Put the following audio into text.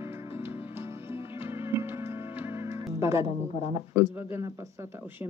Volkswagena Passata 8.